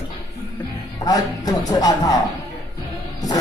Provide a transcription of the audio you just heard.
他跟我做暗号啊。